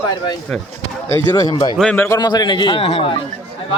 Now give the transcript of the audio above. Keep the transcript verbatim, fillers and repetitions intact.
এই যে রহিম ভাই। রহিম ভাইয়ের কর্মচারী নাকি? হ্যাঁ হ্যাঁ।